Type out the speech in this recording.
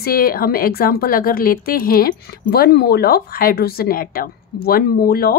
से हम एग्जाम्पल अगर लेते हैं 1 mole of hydrogen atom, 1 mole of